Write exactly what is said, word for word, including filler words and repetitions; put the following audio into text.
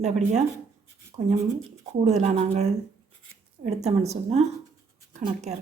இந்தபடியாக கொஞ்சம் கூடுதலாக நாங்கள் எடுத்தோம்னு சொன்னால் கணக்காக.